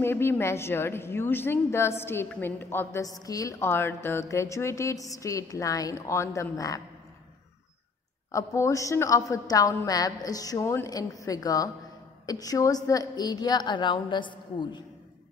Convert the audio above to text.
May be measured using the statement of the scale or the graduated straight line on the map. A portion of a town map is shown in figure. It shows the area around a school.